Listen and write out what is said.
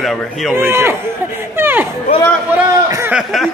Whatever. He don't really count. What up? What up?